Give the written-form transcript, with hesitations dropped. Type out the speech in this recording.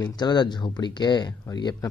चला जा झोपड़ी के। और ये अपना।